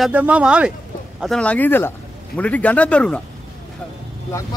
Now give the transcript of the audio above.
දැම්මාම ආවේ. අතන ළඟ ඉඳලා මුල ටික ගන්නත් බැරුණා.